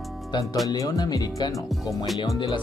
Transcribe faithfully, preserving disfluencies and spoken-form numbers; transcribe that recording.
Tanto el león americano como el león de las